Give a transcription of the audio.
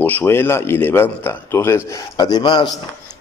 Consuela y levanta. Entonces, además